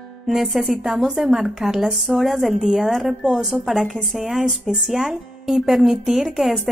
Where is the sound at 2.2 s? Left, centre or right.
Centre.